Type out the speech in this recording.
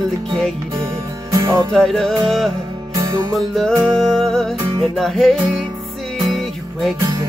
Complicated, all tied up, no more love, and I hate to see you waiting.